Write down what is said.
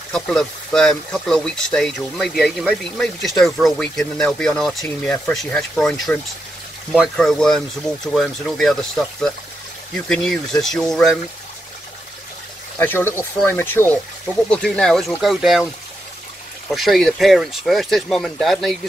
Couple of weeks stage, or maybe just over a week, and then they'll be on Artemia, freshly hatched brine shrimps, microworms, waterworms, and all the other stuff that you can use as your little fry mature. But what we'll do now is we'll go down. I'll show you the parents first. There's mum and dad. Now you can